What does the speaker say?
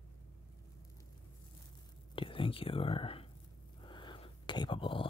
Do you think you're capable